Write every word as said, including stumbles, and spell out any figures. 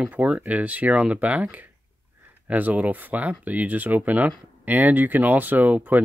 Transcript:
Port is here on the back as a little flap that you just open up, and you can also put